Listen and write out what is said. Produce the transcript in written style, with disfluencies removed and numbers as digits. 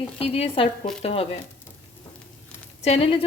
কী দিয়ে সার্ভ করতে হবে। চ্যানেলে।